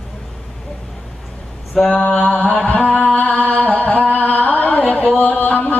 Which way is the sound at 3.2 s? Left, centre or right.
Left.